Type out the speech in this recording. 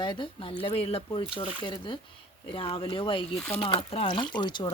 അതായത് നല്ല വെയിലുള്ളപ്പോൾ ഒഴിച്ചു കൊടുക്കരുത്, രാവിലെയോ വൈകിട്ടോ മാത്രമാണ് ഒഴിച്ചു കൊടുക്കുക.